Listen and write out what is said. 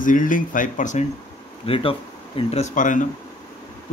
Yielding 5% rate of interest per annum.